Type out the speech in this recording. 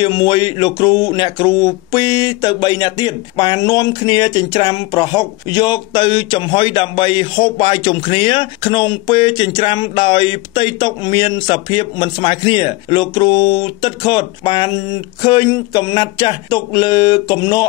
ជាមួយលោកគ្រូអ្នកគ្រូ2ទៅ3នាក់ទៀត បាននាំគ្នាចិញ្ច្រាំប្រហុកយកទៅចំហុយដើម្បីហូបបាយជុំគ្នា។ ក្នុងពេលចិញ្ច្រាំដោយផ្ទៃតុមានសភាពមិនស្មើគ្នា លោកគ្រូទឹកខតបានឃើញកំណាត់ចាស់ទុកលើកំណក។